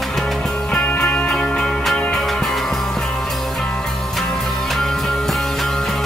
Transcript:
(no speech)